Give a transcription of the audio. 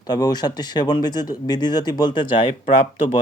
তবে ঔষধটির সেবন বিধি যদি বলতে যাই, প্রাপ্ত।